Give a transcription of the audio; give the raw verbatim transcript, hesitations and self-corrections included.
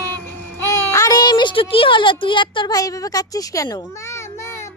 আরে মিষ্টু, কি হলো? তুই আর তোর ভাই এভাবে কাঁদছিস কেন? মা মা।